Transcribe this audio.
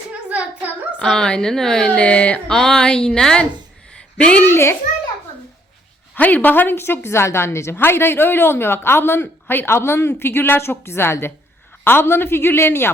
Uzatalım. Aynen öyle. Aynen. Belli. Şöyle yapalım. Hayır, Bahar'ınki çok güzeldi anneciğim. Hayır hayır, öyle olmuyor bak. Hayır, ablanın figürler çok güzeldi. Ablanın figürlerini yap.